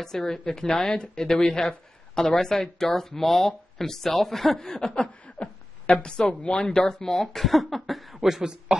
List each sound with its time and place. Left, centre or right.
0.0 s a woman's voice: centre
5.2 s a sound: left
6.6 s a woman's voice: centre
7.3 s speech: centre